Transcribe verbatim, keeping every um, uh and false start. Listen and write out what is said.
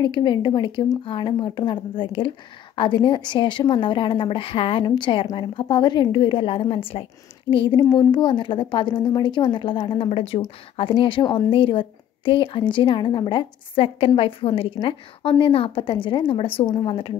മണിക്കും രണ്ട് മണിക്കും ആണ് മർഡർ നടന്നതെങ്കിൽ അതിന് ശേഷം വന്നവരാണ് നമ്മുടെ ഹാനും ചെയർമാനും. അപ്പോൾ അവർ രണ്ടുപേരും അല്ലാതെ മനസ്സിലായി. ഇനി ഇതിന് മുൻപ് വന്നിട്ടുള്ളത് പതിനൊന്ന് മണിക്ക് വന്നിട്ടുള്ളതാണ് നമ്മുടെ ജൂൺ. അതിനുശേഷം ഒന്ന് ഇരുപത്തി അഞ്ചിനാണ് നമ്മുടെ സെക്കൻഡ് വൈഫ് വന്നിരിക്കുന്നത്. ഒന്ന് നാൽപ്പത്തഞ്ചിന് നമ്മുടെ സൂണും വന്നിട്ടുണ്ട്.